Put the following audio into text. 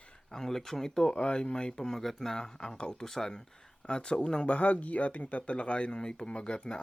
Ang leksyong ito ay may pamagat na ang kautusan. At sa unang bahagi, ating tatalakayin ang may pamagat na